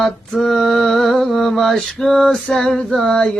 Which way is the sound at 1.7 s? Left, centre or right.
Centre.